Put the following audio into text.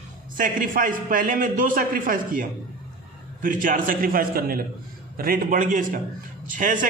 Sacrifice, पहले में 2 sacrifice किया, फिर 4 सेक्रीफाइस करने लगे, रेट बढ़ गया इसका। 6।